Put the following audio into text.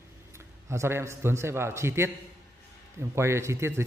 Sau đây em Tuấn sẽ vào chi tiết, em quay chi tiết giới.